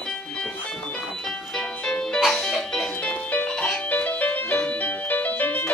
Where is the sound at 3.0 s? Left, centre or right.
Left.